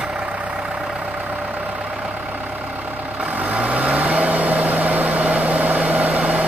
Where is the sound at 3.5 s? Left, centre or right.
Right.